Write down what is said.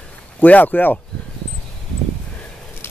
Cuidado, cuidado.